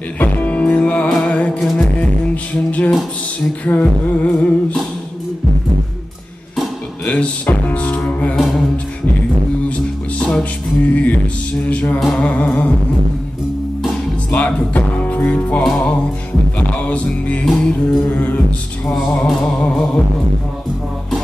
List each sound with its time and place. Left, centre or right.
0.2 s music: centre
3.6 s a sound: centre
7.1 s music: centre
8.4 s music: centre
9.7 s music: centre
11.6 s a sound: centre
12.1 s music: centre
14.3 s music: centre
18.1 s music: centre